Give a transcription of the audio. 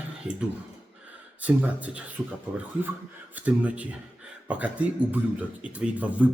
Йду 17, сука, поверхів в темноті, пока ти, ублюдок, і твої два.